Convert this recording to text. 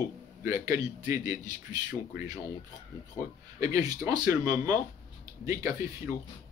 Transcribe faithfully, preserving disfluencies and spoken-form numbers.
De la qualité des discussions que les gens ont entre, entre eux, eh bien justement, c'est le moment des cafés philo.